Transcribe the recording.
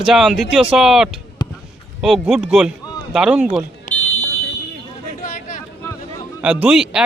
যান দ্বিতীয় শট, ও গুড গোল, দারুণ গোল। 2-1।